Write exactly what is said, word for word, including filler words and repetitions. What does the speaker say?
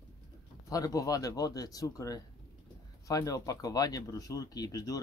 Farbowane wody, cukry, fajne opakowanie, broszurki, bzdury.